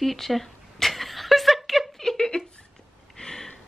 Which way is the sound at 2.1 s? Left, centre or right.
Centre.